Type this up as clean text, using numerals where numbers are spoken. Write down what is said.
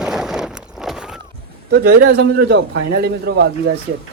તો જોઈ રહ્યા છો મિત્રો, જો ફાઇનલી મિત્રો વાગી ગયા છે.